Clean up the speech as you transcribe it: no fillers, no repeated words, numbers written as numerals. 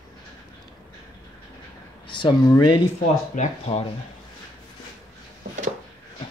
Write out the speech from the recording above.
Some really fast black powder.